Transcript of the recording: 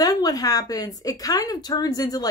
Then what happens, it kind of turns into